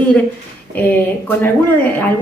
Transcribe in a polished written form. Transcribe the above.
Con alguno de